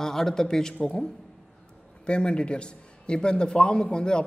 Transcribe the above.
அடுத்த பேஜ் போகும். Payment details. இப்போ இந்த ஃபார்முக்கு வந்து.